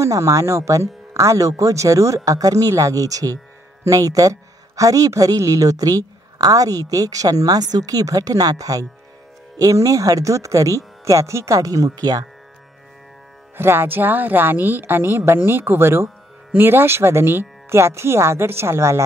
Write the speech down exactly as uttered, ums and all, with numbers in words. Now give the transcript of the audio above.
ન માનો પણ આ લોકો જરૂર અકર્મી લાગે છે, નહીતર હરીભરી લીલોતરી આ રીતે ક્ષણમાં સૂકી ભટ્ટ ના થાય. એમને હળદૂત કરી ત્યાંથી કાઢી મૂક્યા. રાજા, રાની અને બંને કુંવરો નિરાશવદને ત્યાંથી આગળ ચાલવા લાગ્યા.